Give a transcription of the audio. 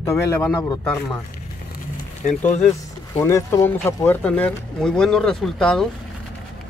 Todavía le van a brotar más. Entonces con esto vamos a poder tener muy buenos resultados.